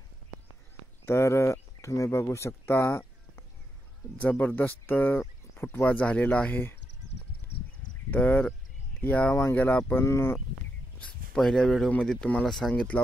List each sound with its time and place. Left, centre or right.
1.0 s speech: left
4.2 s speech: left
8.1 s speech: left
9.9 s speech: left
11.3 s speech: centre